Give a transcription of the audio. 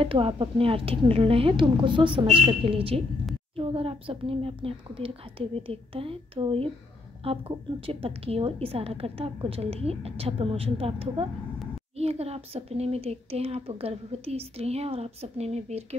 तो आप अपने आर्थिक निर्णय हैं तो उनको सोच समझ करके लीजिए। तो अगर आप सपने में अपने आप को बेर खाते हुए देखता है तो ये आपको ऊंचे पद की ओर इशारा करता है, आपको जल्द ही अच्छा प्रमोशन प्राप्त होगा। ये अगर आप सपने में देखते हैं आप गर्भवती स्त्री हैं और आप सपने में बेर के